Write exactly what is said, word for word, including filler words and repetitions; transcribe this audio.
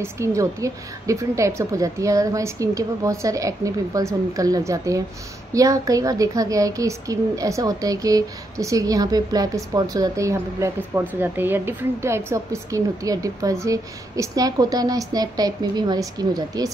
Skin जो होती है different types of हो जाती है। अगर हमारी स्किन के ऊपर बहुत सारे एक्ने पिंपल्स निकलने लग जाते हैं, या कई बार देखा गया है कि स्किन ऐसा होता है कि जैसे यहाँ पे ब्लैक स्पॉट्स हो जाते हैं, यहाँ पे ब्लैक स्पॉट्स हो जाते हैं, या different types of skin होती है। डिफरेंट से स्नैक होता है ना, स्नैक टाइप में भी हमारी स्किन हो जाती है।